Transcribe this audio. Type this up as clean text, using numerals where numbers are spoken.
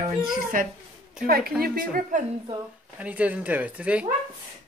And she said, "Kai, can you be Rapunzel?" And he didn't do it, did he? What?